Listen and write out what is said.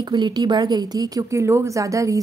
Equality बढ़ गई थी क्योंकि लोग ज़्यादा।